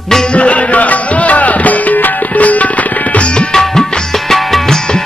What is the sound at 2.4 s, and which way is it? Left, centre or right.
Music, left.